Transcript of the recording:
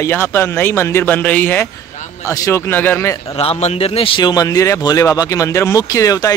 यहाँ पर नई मंदिर बन रही है अशोकनगर में, राम मंदिर नहीं शिव मंदिर है, भोले बाबा के मंदिर, मुख्य देवता।